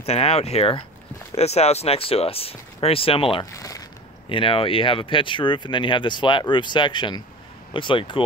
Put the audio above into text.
Out here, this house next to us, very similar. You know, you have a pitched roof and then you have this flat roof section. Looks like a cool